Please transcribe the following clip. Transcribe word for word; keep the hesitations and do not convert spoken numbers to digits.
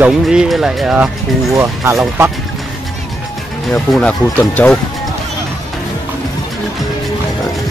Giống với lại khu Hạ Long Bắc, khu là khu Tuần Châu.